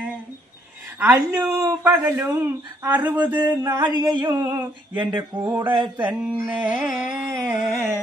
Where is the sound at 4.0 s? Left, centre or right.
Right.